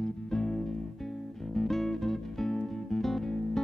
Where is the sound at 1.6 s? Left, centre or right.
Centre.